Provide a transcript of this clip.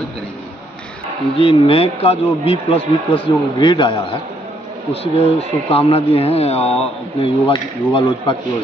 करेंगे। जी, नैक का जो B+B+ जो ग्रेड आया है, उसी के शुभकामना दिए हैं अपने युवा लोजपा की ओर।